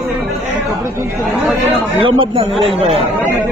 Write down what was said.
लो मत ना नीलेश भाई।